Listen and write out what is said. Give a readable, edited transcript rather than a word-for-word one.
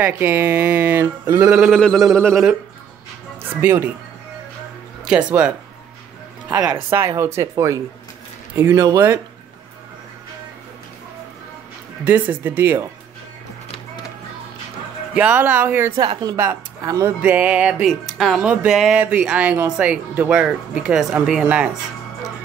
Cracking. It's beauty. Guess what? I got a side hoe tip for you. And you know what? This is the deal. Y'all out here talking about, I'm a baby, I'm a baby. I ain't gonna say the word because I'm being nice.